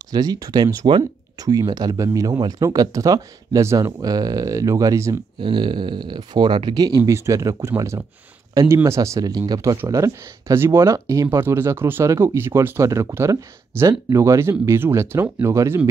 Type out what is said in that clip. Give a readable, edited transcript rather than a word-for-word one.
ስለዚህ two times one two ይመጣል በሚለው ማለት ነው። ቀጥታ ለዛ ነው logarithm four አድርጌ in base two ያደረግኩት ማለት ነው። እንዲመሳሰልልኝ ገብቷችኋል አይደል? ከዚህ በኋላ ይሄን part ወደዛ cross አድርገው is equals to አደረግኩት አይደል? Then logarithm base ኡ ሁለት ነው። ሎጋሪዝም።